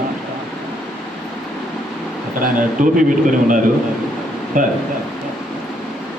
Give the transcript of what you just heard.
అక్కడ ఆయన టోపీ పెట్టుకొని ఉన్నారు సార్.